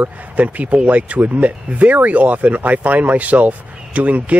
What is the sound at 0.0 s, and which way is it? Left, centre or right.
Speech, right.